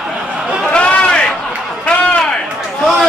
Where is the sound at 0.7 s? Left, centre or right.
Left.